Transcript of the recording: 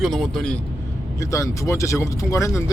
넘었더니 일단 두 번째 재검도 통과를 했는데.